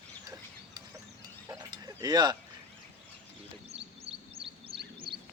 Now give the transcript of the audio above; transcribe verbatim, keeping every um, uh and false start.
Iya.